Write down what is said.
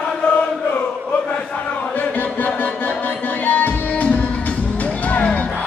Ló ń lò ó fẹ́ ṣáná wọlé.